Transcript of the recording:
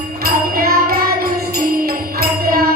11 दृष्टी 11.